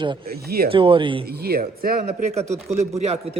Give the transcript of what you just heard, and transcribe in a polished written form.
Є. Теорії. Є. Це, наприклад, от коли буряк, ви